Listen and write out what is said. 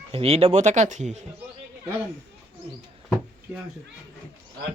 એ ડબ્બો તો ક્યાંથી? ક્યાં છે?